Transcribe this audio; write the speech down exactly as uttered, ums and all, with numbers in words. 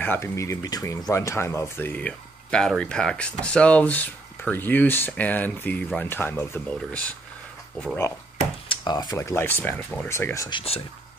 Happy medium between runtime of the battery packs themselves per use and the runtime of the motors overall, uh, for like lifespan of motors, I guess I should say.